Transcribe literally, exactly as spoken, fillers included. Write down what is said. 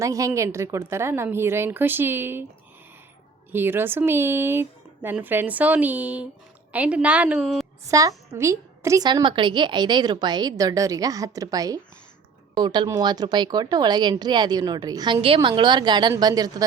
ನಂಗೆ ಹೆಂಗೆ ಎಂಟ್ರಿ ಕೊಡ್ತಾರ ನಮ್ಮ ಹೀರೋಯಿನ್ ಖುಷಿ, ಹೀರೋ ಸುಮೀತ್, ನನ್ನ friend Sony and ನಾನು ಸಾವಿತ್ರಿ. ಸಣ್ಣ ಮಕ್ಕಳಿಗೆ ಐದೈದು ರೂಪಾಯಿ, ದೊಡ್ಡವರಿಗೆ ಹತ್ತು ರೂಪಾಯಿ. ಟೋಟಲ್ ಮೂವತ್ತು ರೂಪಾಯಿ ಕೊಟ್ಟು ಒಳಗೆ ಎಂಟ್ರಿ ಆದೀವಿ ನೋಡ್ರಿ. ಹಾಗೆ ಮಂಗಳವಾರ ಗಾರ್ಡನ್ ಬಂದಿರ್ತದ.